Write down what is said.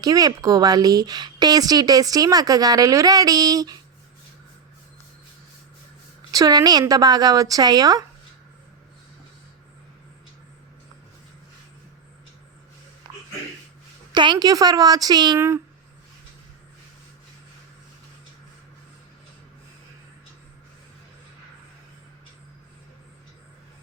వేపుకోవాలి. Tasty tasty మక్కగారెలు ready. చూడండి ఎంత బాగా వచ్చాయో. Thank you for watching.